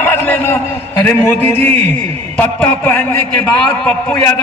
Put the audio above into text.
समझ लेना। अरे मोदी जी, पत्ता पहनने के बाद पप्पू यादव।